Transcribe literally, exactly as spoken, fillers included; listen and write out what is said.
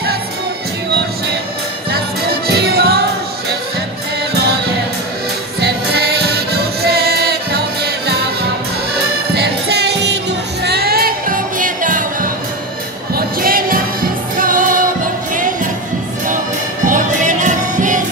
Zasmuciło się, zasmuciło się serce moje, serce i duszę tobie dałam, serce i duszę tobie dałam. Bo cię na wszystko, bo cię na wszystko, bo cię na wszystko.